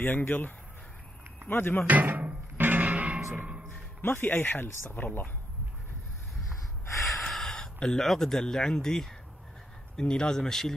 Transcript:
ينقل، ما أدري، ما في اي حل، استغفر الله. العقدة اللي عندي اني لازم اشيل.